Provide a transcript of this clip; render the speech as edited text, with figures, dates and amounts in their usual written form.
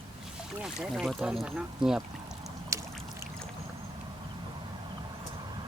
เงียบได้ แล้วก็ตอนนี้เงียบ